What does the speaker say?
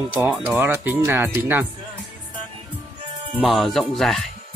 Có, đó là tính năng mở rộng giải.